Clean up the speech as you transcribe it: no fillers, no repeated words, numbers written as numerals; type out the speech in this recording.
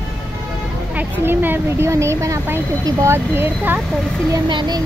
Actually मैं video नहीं बना पाई क्योंकि बहुत भीड़ था, तो इसलिए मैंने।